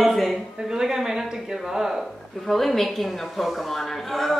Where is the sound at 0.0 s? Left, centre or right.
Centre.